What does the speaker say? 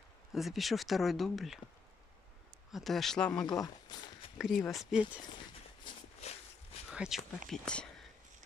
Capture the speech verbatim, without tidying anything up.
Запишу второй дубль, а то я шла, могла криво спеть. Хочу попеть.